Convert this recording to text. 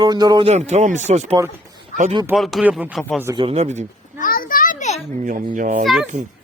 Oyunları oynarım, tamam mı? Söz park. Hadi bir parkur yapın kafanıza göre, ne bileyim. Arda abi. Bilmiyorum ya, yapın.